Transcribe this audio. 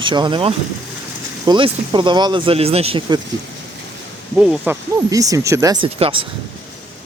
Нічого нема. Колись тут продавали залізничні квитки. Було так, ну, 8 чи 10 кас.